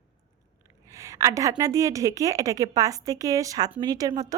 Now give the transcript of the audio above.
আর ঢাকনা দিয়ে ঢেকে এটাকে 5 থেকে 7 মিনিটের মতো।